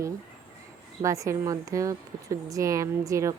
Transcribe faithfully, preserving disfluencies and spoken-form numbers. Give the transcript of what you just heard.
বাসের মধ্যেও প্রচুর জ্যাম যেরকম।